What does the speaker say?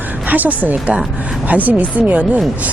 하셨으니까 관심 있으면은.